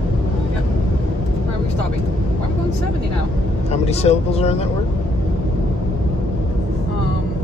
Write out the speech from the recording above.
Yeah. Why are we stopping? Why are we going 70 now? How many syllables are in that word?